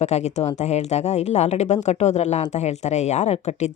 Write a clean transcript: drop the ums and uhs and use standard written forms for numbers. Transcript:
ಕಟ್ಟಬೇಕಾಗಿತ್ತು ಅಂತ ಹೇಳಿದಾಗ, ಇಲ್ಲ ಆಲ್ರೆಡಿ ಬಂದು ಕಟ್ಟೋದ್ರಲ್ಲ ಅಂತ ಹೇಳ್ತಾರೆ. ಯಾರು ಕಟ್ಟಿದ್ದು?